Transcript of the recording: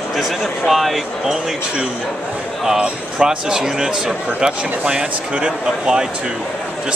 Does it apply only to process units or production plants? Could it apply to just